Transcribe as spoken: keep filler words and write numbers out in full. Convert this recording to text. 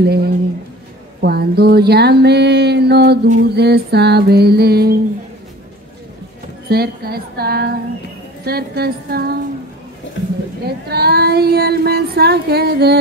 Cuando llame, no dudes a Belén. Cerca está, cerca está, el que trae el mensaje de